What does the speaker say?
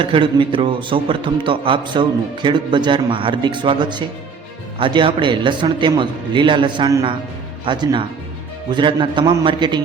ખેડૂત મિત્રો, સૌપ્રથમ તો આપ સૌનું ખેડૂત બજારમાં હાર્દિક સ્વાગત છે. આજે આપણે લસણ તેમજ લીલા લસણના આજના ગુજરાતના તમામ માર્કેટિંગ